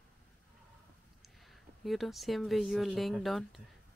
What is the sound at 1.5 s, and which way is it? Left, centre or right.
Speech, centre.